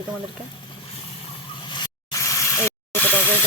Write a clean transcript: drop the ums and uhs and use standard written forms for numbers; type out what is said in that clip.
তোমাদেরকে। এই তরকারিটা।